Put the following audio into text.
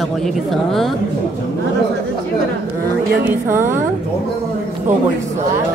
하고 여기서 보고 있어요.